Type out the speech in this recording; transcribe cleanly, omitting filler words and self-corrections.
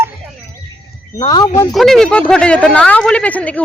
না বলছে। এক্ষুনি বিপদ ঘটে যেত, না বলে পেছন দিকে।